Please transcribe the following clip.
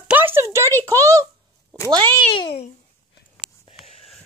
Box of dirty coal? Lame.